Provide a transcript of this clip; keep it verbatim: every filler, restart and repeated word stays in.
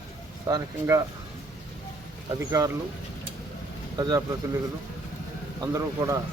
స్థానికంగా అధికారులు, ప్రజాప్రతినిధులు అందరూ కూడా.